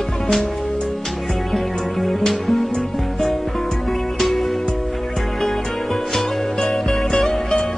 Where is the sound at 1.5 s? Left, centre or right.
Centre.